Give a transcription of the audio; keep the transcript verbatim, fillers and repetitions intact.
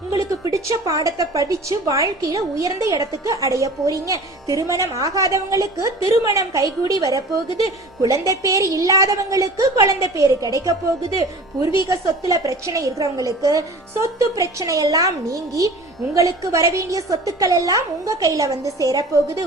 உங்களுக்கு பிடிச்ச பாடத்தை படிச்சு வாழ்க்கையில உயர்ந்த இடத்துக்கு அடைய போறீங்க. திருமணம் ஆகாதவங்களுக்கு திருமணம் கைகூடி வரப்போகுது. குழந்தை பேர் இல்லாதவங்களுக்கு குழந்தை பேரு கிடைக்க போகுது. பூர்வீக சொத்துல பிரச்சனை இருக்கிறவங்களுக்கு சொத்து பிரச்சனை எல்லாம் நீங்கி உங்களுக்கு வரவேண்டிய சொத்துக்கள் எல்லாம் உங்க கையில வந்து சேரப்போகுது.